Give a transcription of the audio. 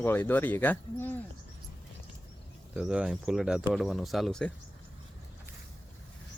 રંગોળી દોરીએ કા? તો જો અહીં ફૂલડા તોડવાનું ચાલુ છે.